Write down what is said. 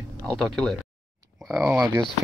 I'll talk to you later. Well, I just